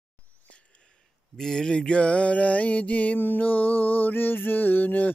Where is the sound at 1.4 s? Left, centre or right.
Centre.